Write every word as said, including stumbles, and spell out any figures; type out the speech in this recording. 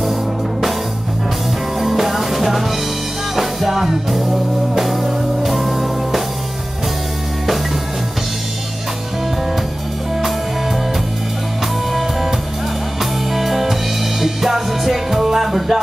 Down, down, down. It doesn't take a Lamborghini.